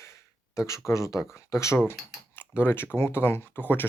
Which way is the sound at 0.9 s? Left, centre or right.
Left.